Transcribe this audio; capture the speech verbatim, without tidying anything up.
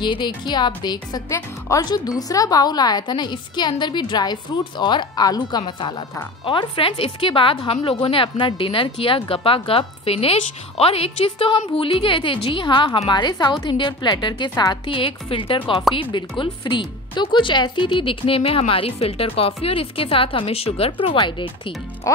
ये देखिए, आप देख सकते हैं। और जो दूसरा बाउल आया था ना, इसके अंदर भी ड्राई फ्रूट्स और आलू का मसाला था। और फ्रेंड्स, इसके बाद हम लोगों ने अपना डिनर किया गपा गप फिनिश। और एक चीज़ तो हम भूल ही गए थे, जी हाँ, हमारे south Indian platter के साथ ही एक फिल्टर कॉफ़ी बिल्कुल फ्री। तो कुछ ऐसी थी दिखने में हमारी फिल्टर कॉफ़ी और इसके साथ हमें शुगर प्रोवाइडेड थी। और।